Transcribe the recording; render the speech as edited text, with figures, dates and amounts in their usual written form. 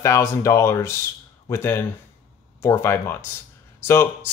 $1,000 within 4 or 5 months. So